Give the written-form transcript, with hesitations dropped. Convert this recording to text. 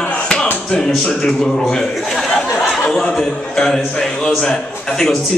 Slumped him and shook his little head. I loved it. Gotta say, what was that? I think it was